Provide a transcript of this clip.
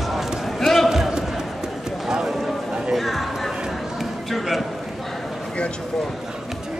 Two red. You got your phone.